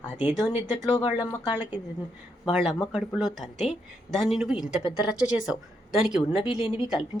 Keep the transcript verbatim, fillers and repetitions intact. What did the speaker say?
అదేదో నిద్దట్లో వాళ్ళమ్మ కాళ్ళకి వాళ్ళమ్మ కడుపులో తంతే దాన్ని నువ్వు ఇంత పెద్ద రచ్చ చేసావు. దానికి ఉన్నవి లేనివి కల్పించి.